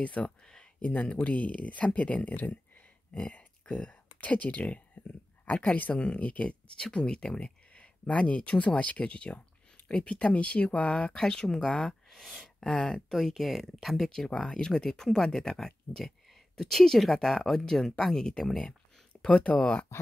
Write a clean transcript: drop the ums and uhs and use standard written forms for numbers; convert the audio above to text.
그래서 있는 우리 산패된 이런 그 체질을 알칼리성 이렇게 식품이기 때문에 많이 중성화 시켜주죠. 비타민 C와 칼슘과 또 이게 단백질과 이런 것들이 풍부한 데다가 이제 또 치즈를 갖다 얹은 빵이기 때문에 버터.